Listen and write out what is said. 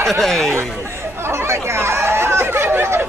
Hey. Oh my God.